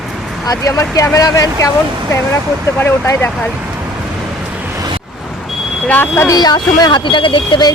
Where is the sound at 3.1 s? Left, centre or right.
Left.